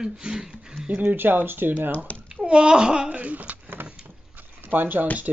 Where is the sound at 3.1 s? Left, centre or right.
Right.